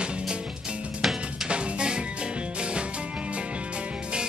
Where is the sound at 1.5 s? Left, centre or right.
Right.